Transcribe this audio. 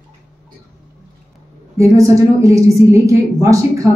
देवियों सज्जनों, LHDC Leh के वार्षिक।